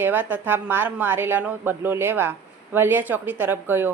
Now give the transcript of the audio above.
લેવા તથા માર મારેલાનો બદલો લેવા વાલિયા ચોકડી તરફ ગયો.